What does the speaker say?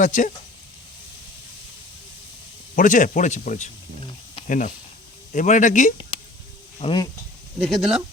যাচ্ছে, পড়েছে পড়েছে পড়েছে, এনাফ। এবার এটা কি আমি রেখে দিলাম।